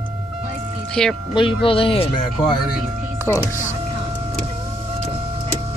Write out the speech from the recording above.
Here, where you pull the hair? It's mad quiet, ain't it? Of course.